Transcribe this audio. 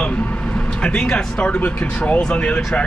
I think I started with controls on the other tractor.